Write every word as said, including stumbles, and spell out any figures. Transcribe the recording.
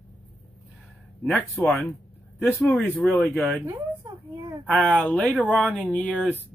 Next one. This movie's really good. It was okay, yeah. Uh, later on in years,